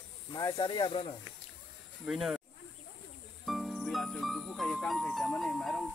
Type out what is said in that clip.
Mai chariya bro no. Bino. Bui aswk dukhu khai kam khai chamani mairong.